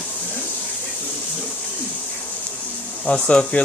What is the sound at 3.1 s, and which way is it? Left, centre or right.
Speech, centre.